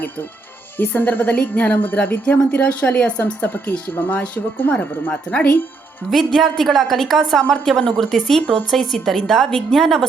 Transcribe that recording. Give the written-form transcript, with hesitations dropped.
ಈ ಸಂದರ್ಭದಲ್ಲಿ ಜ್ಞಾನಮುದ್ರಾ ವಿದ್ಯಾಮಂದಿರ ಶಾಲೆಯ ಸಂಸ್ಥಾಪಕಿ ಶಿವಮ್ಮ ಶಿವಕುಮಾರ್ ಅವರು ಮಾತನಾಡಿ, ವಿದ್ಯಾರ್ಥಿಗಳ ಕಲಿಕಾ ಸಾಮರ್ಥ್ಯವನ್ನು ಗುರುತಿಸಿ ಪ್ರೋತ್ಸಾಹಿಸಿದ್ದರಿಂದ ವಿಜ್ಞಾನ.